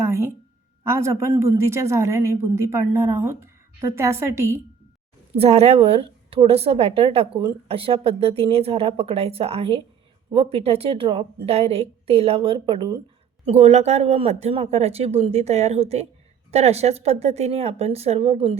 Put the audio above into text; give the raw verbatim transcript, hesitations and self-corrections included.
आहे. आज आपण बुंदीच्या झाऱ्याने बुंदी पाडणार आहोत. तर त्यासाठी झाऱ्यावर थोडंसं बॅटर टाकून अशा पद्धतीने झारा पकडायचा आहे व पिठाचे ड्रॉप डायरेक्ट तेलावर पडून गोलाकार व मध्यम आकाराची बुंदी तयार होते. तर अशाच पद्धतीने आपण सर्व बुंदी.